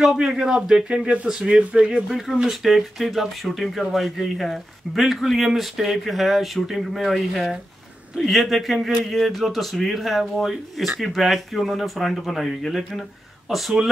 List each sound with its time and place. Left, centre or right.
0.0 s speech: centre
1.0 s speech: right
2.0 s speech: centre